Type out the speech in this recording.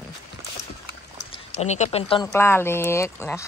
ตัวนี้ก็เป็นต้นกล้าเล็กนะคะ